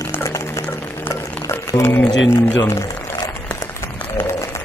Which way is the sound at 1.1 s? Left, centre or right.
Left.